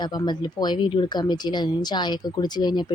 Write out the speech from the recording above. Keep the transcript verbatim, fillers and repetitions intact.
അപ്പോൾ അമ്പലത്തിൽ പോയ വീഡിയോ എടുക്കാൻ പറ്റിയില്ല. അതിന് ചായയൊക്കെ കുടിച്ച് കഴിഞ്ഞപ്പോൾ.